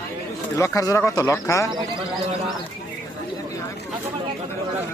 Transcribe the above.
লক্ষার জোড়া কত? লক্ষা?